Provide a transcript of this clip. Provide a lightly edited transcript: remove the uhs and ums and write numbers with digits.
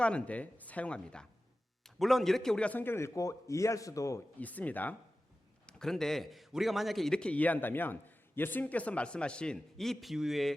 하는 데 사용합니다. 물론 이렇게 우리가 성경을 읽고 이해할 수도 있습니다. 그런데 우리가 만약에 이렇게 이해한다면 예수님께서 말씀하신 이 비유의